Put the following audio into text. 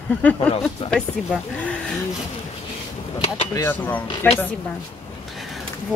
Пожалуйста. Спасибо. Приятного вам аппетита. Спасибо.